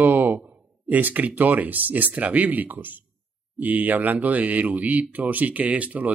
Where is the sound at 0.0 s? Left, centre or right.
Right.